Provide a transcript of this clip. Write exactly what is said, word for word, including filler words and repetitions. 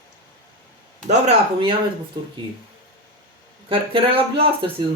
Dobra, pomijamy te powtórki. Ker- Kerala Blasters jeden.